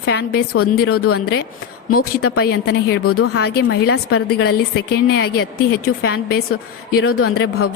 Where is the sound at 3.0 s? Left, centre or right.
Left.